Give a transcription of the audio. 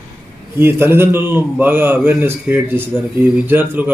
ఈ తల్లిదండ్రులను బాగా అవేర్నెస్ క్రియేట్ చేసేదానికి, విద్యార్థులకు.